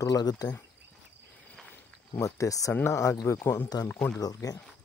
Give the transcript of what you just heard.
ಆಗುತ್ತೆ. ಮತ್ತು ಸಣ್ಣ ಆಗಬೇಕು ಅಂತ ಅಂದ್ಕೊಂಡಿರೋರಿಗೆ.